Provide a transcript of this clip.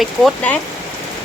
ไปกดนะ